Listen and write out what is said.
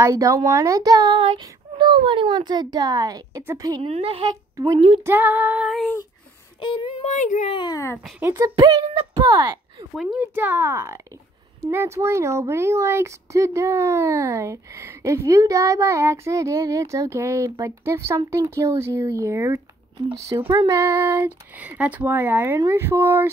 I don't want to die. Nobody wants to die. It's a pain in the heck when you die in Minecraft. It's a pain in the butt when you die. And that's why nobody likes to die. If you die by accident, it's okay. But if something kills you, you're super mad. That's why Iron Rich 4.